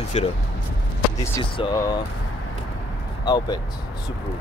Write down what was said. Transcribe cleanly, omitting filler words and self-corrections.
Computer. This is Albert Subaru.